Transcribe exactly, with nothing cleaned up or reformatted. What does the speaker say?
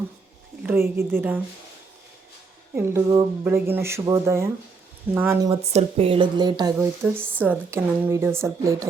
ಎಲ್ಲರೂ ಹೇಗಿದ್ದೀರಾ? ಎಲ್ರಿಗೂ ಬೆಳಗಿನ ಶುಭೋದಯ. ನಾನು ಇವತ್ತು ಸ್ವಲ್ಪ ಹೇಳೋದು ಲೇಟ್ ಆಗೋಯಿತು, ಸೊ ಅದಕ್ಕೆ ನನ್ನ ವೀಡಿಯೋ ಸ್ವಲ್ಪ ಲೇಟ್.